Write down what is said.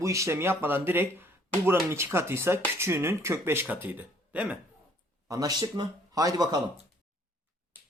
Bu işlemi yapmadan direkt bu buranın 2 katıysa küçüğünün kök 5 katıydı. Değil mi? Anlaştık mı? Haydi bakalım.